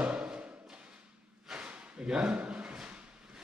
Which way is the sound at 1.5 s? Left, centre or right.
Centre.